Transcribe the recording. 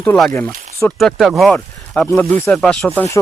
লাগে না। ছোট্ট একটা ঘর আপনার 2, 4, 5 শতাংশ।